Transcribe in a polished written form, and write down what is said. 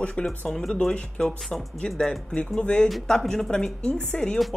Vou escolher a opção número 2, que é a opção de débito. Clico no verde, tá pedindo para mim inserir, eu posso